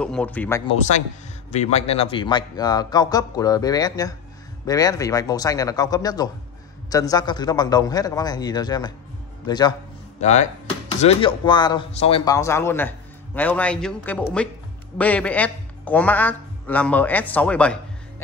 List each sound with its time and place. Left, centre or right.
0.0 s a man's voice: centre